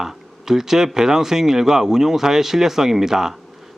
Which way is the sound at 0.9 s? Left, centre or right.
Centre.